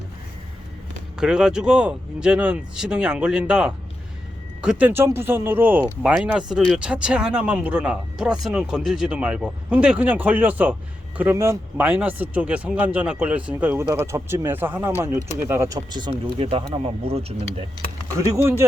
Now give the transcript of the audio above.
그래가지고 이제는 시동이 안 걸린다. 그땐 점프선으로 마이너스로 요 차체 하나만 물어놔. 플러스는 건들지도 말고. 근데 그냥 걸렸어. 그러면 마이너스 쪽에 선간전압 걸려 있으니까 여기다가 접지매서 하나만 요쪽에다가 접지선 여기에다 하나만 물어주면 돼. 그리고 이제.